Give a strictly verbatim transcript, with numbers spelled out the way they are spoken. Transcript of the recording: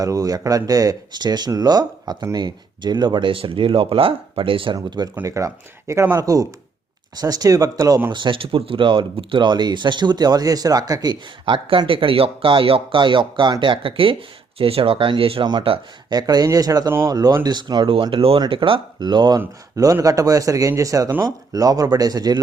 ఎక్కడంటే స్టేషన్లో అతన్ని జైల్లో పడేశారు, జైలు లోపల పడేశారని గుర్తుపెట్టుకోండి. ఇక్కడ ఇక్కడ మనకు షష్ఠి విభక్తిలో మనకు షష్ఠి పూర్తి రావాలి, గుర్తు రావాలి. షష్ఠి పూర్తి ఎవరు చేశారు? అక్కకి. అక్క అంటే ఇక్కడ యొక్క యొక్క యొక్క అంటే అక్కకి చేశాడు, ఒక ఆయన చేశాడు అనమాట. ఎక్కడ ఏం చేశాడు అతను? లోన్ తీసుకున్నాడు. అంటే లోన్ అంటే ఇక్కడ లోన్ లోన్ కట్టబోయేసరికి ఏం చేశారు అతను? లోపల పడేశారు, జైల్లో.